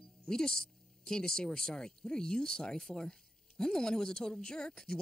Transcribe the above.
We just came to say we're sorry. What are you sorry for? I'm the one who was a total jerk. You.